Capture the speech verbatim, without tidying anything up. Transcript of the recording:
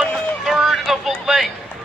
Third of a length.